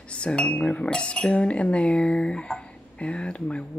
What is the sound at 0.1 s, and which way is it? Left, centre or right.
Speech, left.